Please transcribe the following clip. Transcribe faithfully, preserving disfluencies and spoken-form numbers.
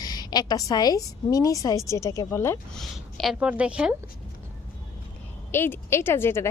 একটা size, mini size যেটাকে বলে। এরপর দেখেন এই এইটা যেটা।